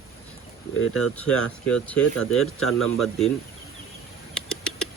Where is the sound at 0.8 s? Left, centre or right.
Left.